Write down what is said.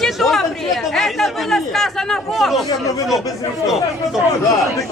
Добрые, это было сказано в общем.